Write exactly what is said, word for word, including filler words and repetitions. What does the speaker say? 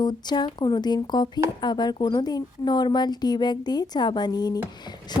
দুধ চা, কোনো দিন কফি, আবার কোনো দিন নর্মাল টি ব্যাগ দিয়ে চা বানিয়ে নিই।